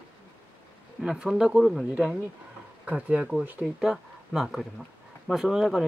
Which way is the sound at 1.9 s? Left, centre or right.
Right.